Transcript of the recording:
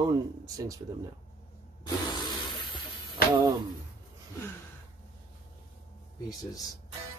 Sings for them now. Pieces.